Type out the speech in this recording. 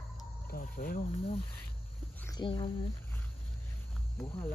Está feo, amor. Sí, amor. Ojalá.